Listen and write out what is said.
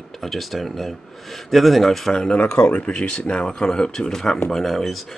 I just don't know. The other thing I found, and I can't reproduce it now, I kind of hoped it would have happened by now, is